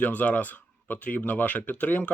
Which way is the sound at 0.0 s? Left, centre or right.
Left.